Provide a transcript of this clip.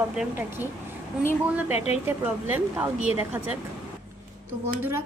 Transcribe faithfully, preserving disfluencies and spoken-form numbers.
প্রবলেমটা কি। উনি বললো ব্যাটারিতে প্রবলেম, তাও দিয়ে দেখা যাক। তো বন্ধুরা।